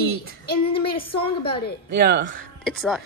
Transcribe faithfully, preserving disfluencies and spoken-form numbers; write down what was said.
And then they made a song about it. Yeah. It sucks.